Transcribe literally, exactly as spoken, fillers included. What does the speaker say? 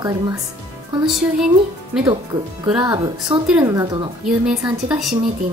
があります。この周辺にメドック、グラーブ、ソーテルヌなどの有名産地がひしめいています。